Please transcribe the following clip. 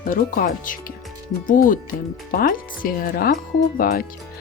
Рукавчики. Будем пальці рахувати.